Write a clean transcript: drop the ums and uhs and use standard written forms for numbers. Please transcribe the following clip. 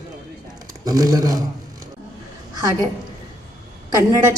ನಮ್ಮೆಲ್ಲರ ಹಾಗೆ ಕನ್ನಡ.